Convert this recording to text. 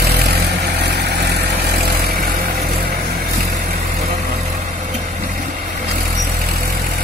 (no speech)